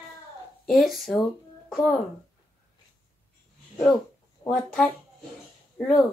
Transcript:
It's so cool. Look what type. Look.